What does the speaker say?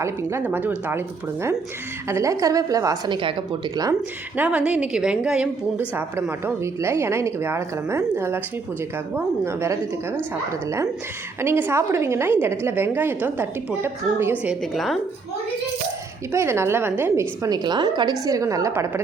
தாளிப்பீங்களா, அந்த மாதிரி ஒரு தாளிப்பு போடுங்க. அதில் கருவேப்பிலை வாசனைக்காக போட்டுக்கலாம். நான் வந்து இன்றைக்கி வெங்காயம் பூண்டு சாப்பிட மாட்டோம் வீட்டில். ஏன்னா இன்றைக்கி வியாழக்கிழமை, லக்ஷ்மி பூஜைக்காகவும் விரதத்துக்காகவும் சாப்பிட்றதில்ல. நீங்கள் சாப்பிடுவீங்கன்னா இந்த இடத்துல வெங்காயத்தையும் தட்டி போட்ட பூண்டையும் சேர்த்துக்கலாம். இப்போ இதை நல்லா வந்து மிக்ஸ் பண்ணிக்கலாம். கடுகு சீரகம் நல்லா படபட.